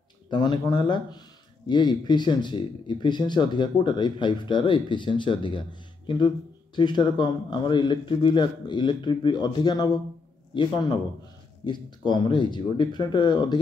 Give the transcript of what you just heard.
ତାମାନେ କ'ଣ ହେଲା? ଇଏ ଇଫିସିଏନ୍ସି ଅଧିକା କେଉଁଟାର? ଏଇ 5 ଷ୍ଟାର ଇଫିସିଏନ୍ସି ଅଧିକା, କିନ୍ତୁ 3 ଷ୍ଟାର କମ୍। ଆମର ଇଲେକ୍ଟ୍ରିକ୍ ବିଲ୍ ଅଧିକା ନେବ, ଇଏ କ'ଣ ନେବ? ଇଏ କମ୍ରେ ହେଇଯିବ, ଡିଫରେଣ୍ଟ ଅଧିକା।